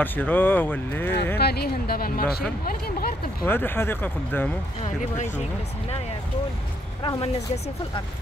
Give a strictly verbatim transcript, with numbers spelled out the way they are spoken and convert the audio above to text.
Marché راه هو اللي بقى ليهن دابا ال marché، ولكن بغير البحر. وهذه حديقة قدامه. آه اللي بغى يجي يجلس هنا ياكل، راهم الناس جالسين في الأرض.